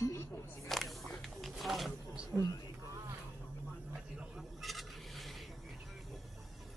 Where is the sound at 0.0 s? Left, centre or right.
Left.